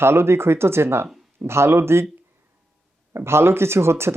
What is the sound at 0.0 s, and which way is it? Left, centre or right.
Speech, right.